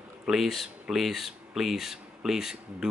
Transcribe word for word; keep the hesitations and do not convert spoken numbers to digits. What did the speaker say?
Please, please, please, please do.